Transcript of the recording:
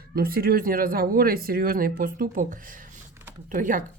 Ну, серйозні розговори і серйозний поступок, то як?